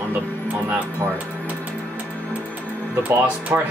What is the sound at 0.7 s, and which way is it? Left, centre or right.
Speech, right.